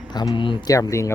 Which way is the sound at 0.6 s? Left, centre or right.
Left.